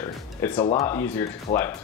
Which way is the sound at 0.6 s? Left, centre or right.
Left.